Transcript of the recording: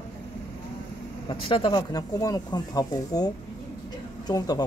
칠하다가 그냥 꼽아놓고 한번 봐보고 조금 더.